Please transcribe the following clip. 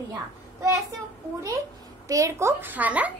तो ऐसे वो पूरे पेड़ को खाना।